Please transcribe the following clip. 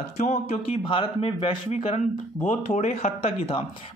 क्यों? क्योंकि भारत में वैश्वीकरण बहुत थोड़े हद तक ही था।